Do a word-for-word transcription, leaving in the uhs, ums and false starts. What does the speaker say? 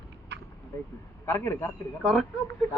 കറക്കിട് കറക്കിട്. കറക്കം.